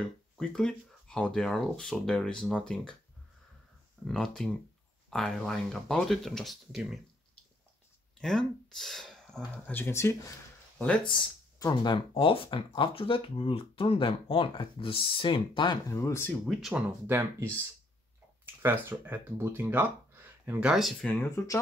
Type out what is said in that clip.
Quickly how they are look, so there is nothing I lying about it. Just give me. And as you can see, let's turn them off, and after that we will turn them on at the same time, and we will see which one of them is faster at booting up. And guys, if you're new to channel,